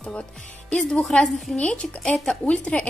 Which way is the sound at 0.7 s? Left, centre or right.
Left.